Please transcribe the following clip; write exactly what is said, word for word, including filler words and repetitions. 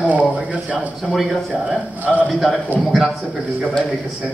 Ringraziamo, possiamo ringraziare Abitare Como, grazie per gli sgabelli che sempre.